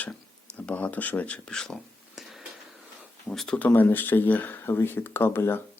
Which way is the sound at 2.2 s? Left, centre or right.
Centre.